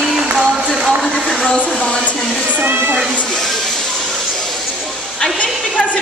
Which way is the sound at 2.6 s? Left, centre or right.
Right.